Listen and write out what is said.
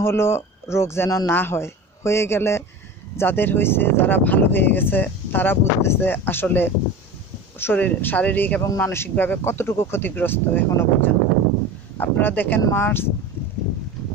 হলো রোগ যেন না হয়। হয়ে গেলে যাদের হয়েছে, যারা ভালো হয়ে গেছে তারা বুঝতেছে আসলে শরীর শারীরিক এবং মানসিকভাবে কতটুকু ক্ষতিগ্রস্ত এখনো পর্যন্ত। আপনারা দেখেন মার্চ।